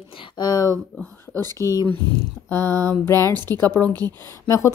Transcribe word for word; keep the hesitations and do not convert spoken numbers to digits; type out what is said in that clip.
आ, उसकी ब्रांड्स की, कपड़ों की। मैं खुद।